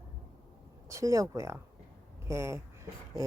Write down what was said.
치려고요. 이렇게.